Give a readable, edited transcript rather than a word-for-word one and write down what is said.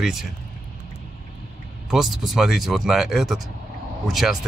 Смотрите. Просто посмотрите вот на этот участок.